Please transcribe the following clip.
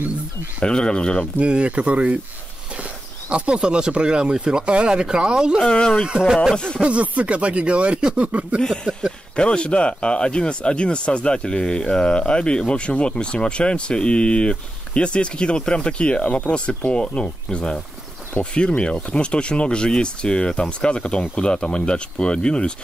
Не-не, который... А спонсор нашей программы фирма Эрик Крауз. Эрик Краус. Он же, сука, так и говорил. Короче, да, один из создателей Аби. В общем, вот мы с ним общаемся. И если есть какие-то вот прям такие вопросы по, ну, не знаю, по фирме, потому что очень много же есть там сказок о том, куда там они дальше двинулись.